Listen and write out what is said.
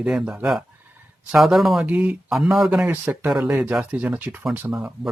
ಇದೆ ಅಂದಾಗ, ಸಾಧಾರಣವಾಗಿ ಅನ್ಆರ್ಗನೈಸ್ಡ್ ಸೆಕ್ಟರ್ ಅಲ್ಲೇ ಜಾಸ್ತಿ ಜನ ಚಿಟ್ ಫಂಡ್ಸ್ ಅನ್ನ.